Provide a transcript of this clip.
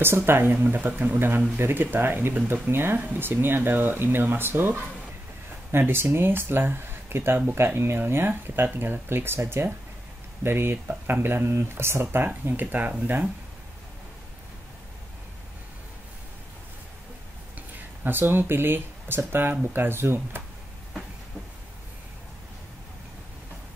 Peserta yang mendapatkan undangan dari kita, ini bentuknya. Di sini ada email masuk. Nah, di sini setelah kita buka emailnya, kita tinggal klik saja dari tampilan peserta yang kita undang. Langsung pilih peserta buka Zoom.